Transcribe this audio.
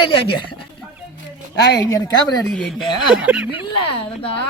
இல்லையா? ஏய், எனக்கு கேமரா எடுக்கிறீங்க. இல்ல, அதான்.